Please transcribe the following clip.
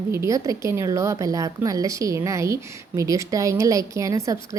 Video അത്രയ്ക്ക് തന്നെയുള്ളൂ. അപ്പോൾ എല്ലാവർക്കും നല്ല ക്ഷീണമായി. വീഡിയോ ഇഷ്ടമായെങ്കിൽ ലൈക്ക് ചെയ്യാനും സബ്സ്ക്രൈബ്.